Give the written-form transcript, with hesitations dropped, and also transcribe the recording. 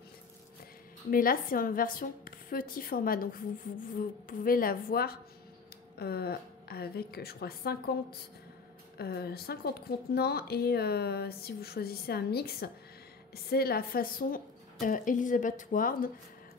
Mais là, c'est en version petit format, donc vous pouvez la voir avec, je crois, 50 contenants. Et si vous choisissez un mix, c'est la façon Elizabeth Ward.